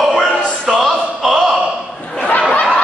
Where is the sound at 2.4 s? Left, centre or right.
Left.